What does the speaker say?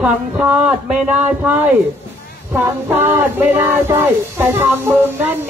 ชังชาติไม่น่าใช่ ชังชาติไม่น่าใช่ แต่ชังมึงนั่น